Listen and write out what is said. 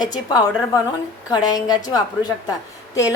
याची पावडर बनवून खड्या हिंगाची वापरू शकता. तेला.